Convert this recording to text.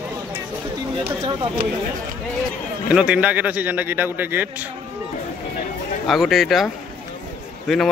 ଇନୁ ତିନିଟା ଗେଟ୍ ଅଛି, ଯେନ୍ଟା କି ଇଟା ଗୁଟେ ଗେଟ୍, ଆଉ ଗୁଟେ ଇଟା 2 ନମ୍ବର।